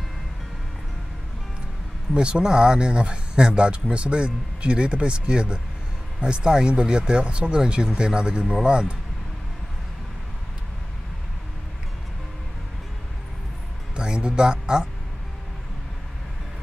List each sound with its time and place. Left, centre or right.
2.1 s speech: centre
13.9 s speech: centre